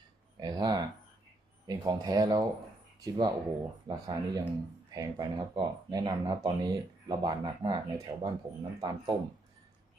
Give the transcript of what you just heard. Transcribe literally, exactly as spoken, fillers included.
แต่ถ้า เป็นของแท้แล้วคิดว่าโอ้โหราคานี้ยังแพงไปนะครับ ก็แนะนำนะครับตอนนี้ระบาดหนักมากในแถวบ้านผมน้ำตาลต้ม